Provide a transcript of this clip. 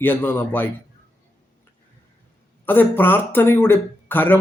എന്ന് നാം വായിക്കും. അതെ, പ്രാർത്ഥനയുടെ കരം.